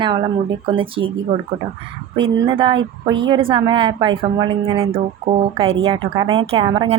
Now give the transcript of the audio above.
അവളെ മുടിയൊക്കെ ഒന്ന് ചീകി കൊടുക്കും കേട്ടോ. അപ്പോൾ ഇന്നിതാ ഇപ്പോൾ ഈ ഒരു സമയമായപ്പോൾ ഐഫമോൾ ഇങ്ങനെ എന്തൊക്കെയോ കരിയാട്ടോ. കാരണം ഞാൻ ക്യാമറ ഇങ്ങനെ.